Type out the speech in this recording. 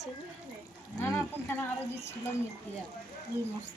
না না, কোনখানে আরো যে ছিল মির্তিয়া দুই মস্ত।